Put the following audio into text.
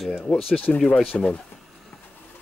Yeah. What system do you race them on?